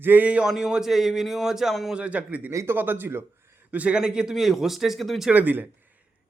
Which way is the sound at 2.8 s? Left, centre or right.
Right.